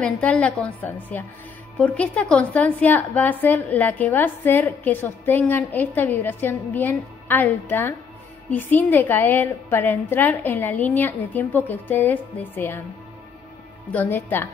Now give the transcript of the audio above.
Fundamental la constancia, porque esta constancia va a ser la que va a hacer que sostengan esta vibración bien alta y sin decaer para entrar en la línea de tiempo que ustedes desean. ¿Dónde está?